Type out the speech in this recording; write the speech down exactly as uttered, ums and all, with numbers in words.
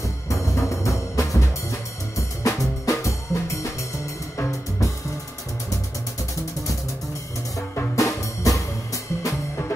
(no speech)